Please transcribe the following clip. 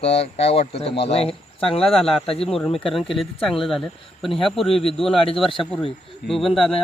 आता काय वाटतं तुम्हाला? नाही, चांगला झाला. आता जे मुरमीकरण केले ते चांगलं झालं, पण ह्यापूर्वी बी 2-2.5 वर्षापूर्वी बबनदादा.